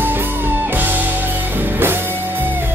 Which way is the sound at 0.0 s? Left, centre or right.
Right.